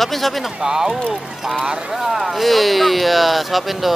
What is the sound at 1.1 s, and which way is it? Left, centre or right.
Speech, centre.